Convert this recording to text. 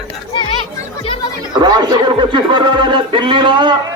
राष्ट्रकुल कुस्ती स्पर्धा झाल्या दिल्लीला.